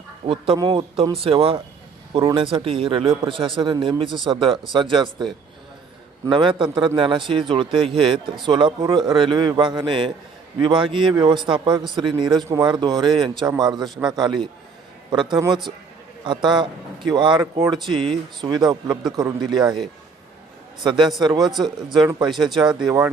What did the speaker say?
उत्तमोत्तम सेवा पुरवण्यासाठी रेल्वे प्रशासन नेहमीच सज्ज असते. नव्या तंत्रज्ञानाशी जुळते घेत सोलापूर रेल्वे विभागाने विभागीय व्यवस्थापक श्री नीरज कुमार दोहरे यांच्या मार्गदर्शनाखाली प्रथमच आता QR कोडची सुविधा उपलब्ध करून दिली आहे. सध्या सर्वच जण पैशाच्या देवाण.